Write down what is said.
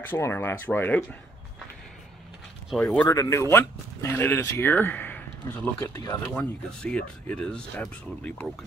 Axle on our last ride out. So I ordered a new one, and it is here. Here's a look at the other one. You can see it is absolutely broken.